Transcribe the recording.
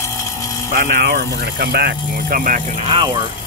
About an hour, and we're gonna come back. When we come back in an hour,